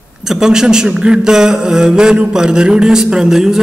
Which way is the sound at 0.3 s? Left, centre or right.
Centre.